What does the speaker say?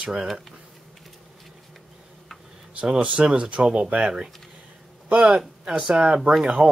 In it. So I'm going to assume it's a 12 volt battery. But I said I'd bring it home.